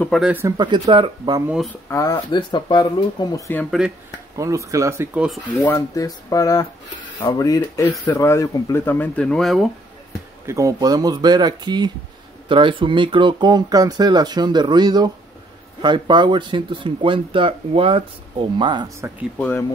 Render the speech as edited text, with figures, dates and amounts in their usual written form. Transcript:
Para desempaquetar vamos a destaparlo como siempre con los clásicos guantes para abrir este radio completamente nuevo, que como podemos ver aquí trae su micro con cancelación de ruido, high power 150 watts o más. Aquí podemos